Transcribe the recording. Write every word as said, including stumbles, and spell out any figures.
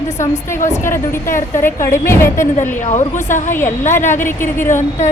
ಒಂದು ಸಂಸ್ಥೆಗೋಸ್ಕರ ದುಡಿತಾ ಇರ್ತಾರೆ ಕಡಿಮೆ ವೇತನದಲ್ಲಿ. ಅವ್ರಿಗೂ ಸಹ ಎಲ್ಲ ನಾಗರಿಕರಿಗಿರುವಂಥ.